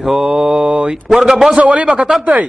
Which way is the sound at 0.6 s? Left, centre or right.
Right.